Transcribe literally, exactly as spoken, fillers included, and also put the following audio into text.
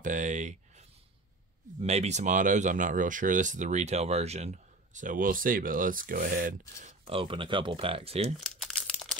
Maybe some autos. I'm not real sure. This is the retail version, so we'll see. But let's go ahead and open a couple packs here.